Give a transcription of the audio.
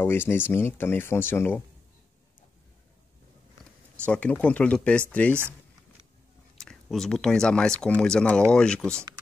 O SNES Mini, que também funcionou. Só que no controle do PS3, os botões a mais, como os analógicos,